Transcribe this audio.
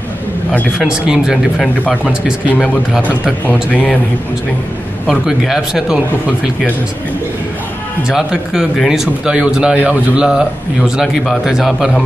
Different schemes and different departments की scheme है वो धरातल तक पहुंच रही हैं या नहीं पहुंच रही हैं, और कोई गैप्स हैं तो उनको फुलफिल किया जा सके। जहाँ तक गृहिणी सुविधा योजना या उज्ज्वला योजना की बात है, जहाँ पर हम।